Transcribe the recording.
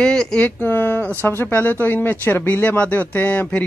ये एक सबसे पहले तो इनमें चर्बीले मादे होते हैं, फिर।